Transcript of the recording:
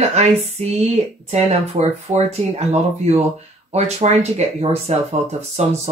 I see 10 and 4, 14. A lot of you are trying to get yourself out of some sort.